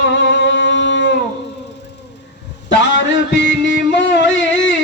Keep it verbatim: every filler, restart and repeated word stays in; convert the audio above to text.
তার বিনিময়ে।